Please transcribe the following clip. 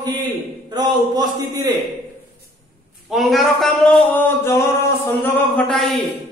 ର ଉପସ୍ଥିତିରେ ଅଙ୍ଗାରକାମ୍ଳ ଓ ଜଳର ସଂଯୋଗ ଘଟାଇ।